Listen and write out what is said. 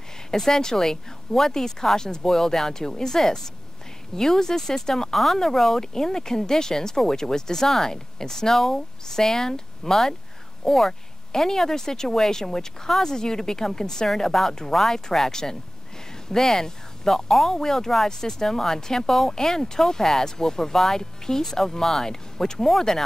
Essentially, what these cautions boil down to is this. Use the system on the road in the conditions for which it was designed, in snow, sand, mud, or any other situation which causes you to become concerned about drive traction. Then, the all-wheel drive system on Tempo and Topaz will provide peace of mind, which more than